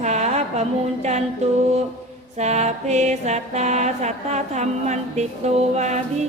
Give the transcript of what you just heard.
Dukkhā pamuñcantu. Sabbe sattā sattadhammantito vā